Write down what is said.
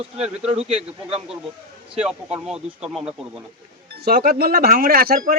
হোস্টেলের ভেতরে ঢুকে প্রোগ্রাম করব, সে অপকর্ম দুষ্কর্ম আমরা করব না। শওকত মোল্লা ভাঙড়ে আসার পরে।